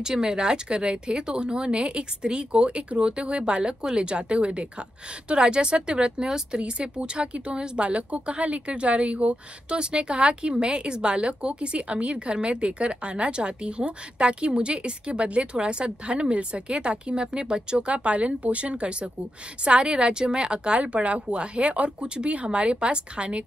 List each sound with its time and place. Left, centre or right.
0.0 s speech: centre; by 9.4 s right
9.7 s speech: right
18.1 s a woman's voice: right
20.8 s speech: right
22.3 s speech: right